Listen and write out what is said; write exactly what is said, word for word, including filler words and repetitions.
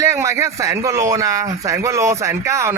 เลขไมล์แค่แสนกว่าโลนะ แสนกว่าโลแสนเก้า